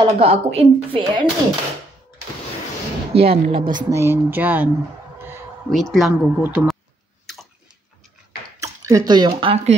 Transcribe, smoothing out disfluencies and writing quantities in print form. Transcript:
Talaga ako in fairness. Yan, labas na yan dyan. Wait lang, gugutom. Ito yung aking.